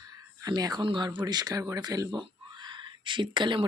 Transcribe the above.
আমি এখন ঘর পরিষ্কার করে ফেলবো। শীতকালে।